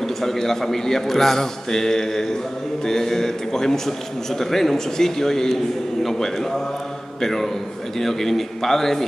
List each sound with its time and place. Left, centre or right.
0.2 s a man's voice: centre
7.2 s a sound: centre
8.0 s a man's voice: centre